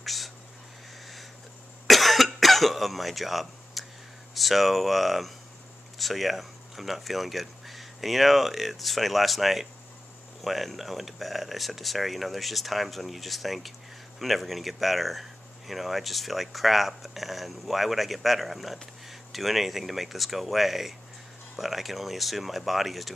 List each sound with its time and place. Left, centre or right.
0.0 s a sound: centre
1.9 s cough: centre
4.3 s speech: centre